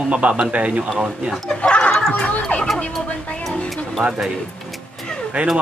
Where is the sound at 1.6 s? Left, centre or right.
Left.